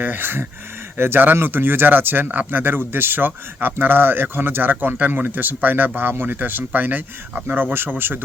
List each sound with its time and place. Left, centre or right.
0.0 s speech: right